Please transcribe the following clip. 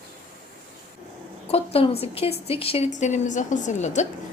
Kotlarımızı kestik, şeritlerimizi hazırladık.